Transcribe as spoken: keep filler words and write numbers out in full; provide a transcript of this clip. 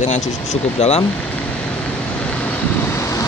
Dengan cukup dalam.